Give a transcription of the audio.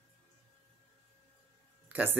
Because